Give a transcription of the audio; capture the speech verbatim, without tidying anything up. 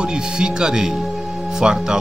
Glorificarei, fartá-lo.